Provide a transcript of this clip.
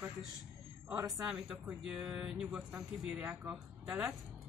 És arra számítok, hogy nyugodtan kibírják a telet.